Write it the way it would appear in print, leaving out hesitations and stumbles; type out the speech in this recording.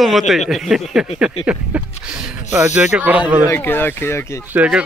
Dhuumatay. Waa sheeko qurux badan. Okay. Sheeko.